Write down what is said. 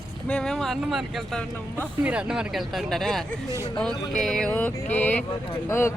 మేమేమో అన్నమానికి వెళ్తా ఉన్నామ్మా. మీరు అన్నవరికి వెళ్తా ఉన్నారా? Okay okay okay.